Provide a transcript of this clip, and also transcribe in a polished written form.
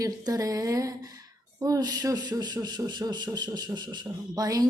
ಇರ್ತಾರೆ. ಉಶು ಶು ಶು ಶು ಶು ಶು ಶು ಶು ಶು ಶು. ಭಯಂಕರ.